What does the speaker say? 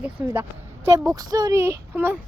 하겠습니다. 제 목소리 한번.